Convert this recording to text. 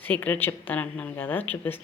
Secret చెప్తాను అంటున్నాను కదా, చూపిస్తాను.